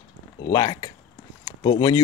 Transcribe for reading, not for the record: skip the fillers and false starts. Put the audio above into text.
Lack. But when you